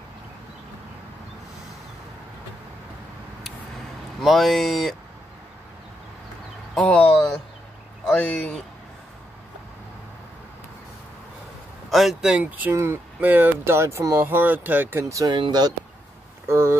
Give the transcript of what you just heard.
I think she may have died from a heart attack, considering that her